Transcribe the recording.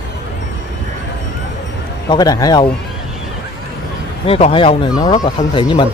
Có cái đàn hải âu. Mấy con hải âu này nó rất là thân thiện với mình.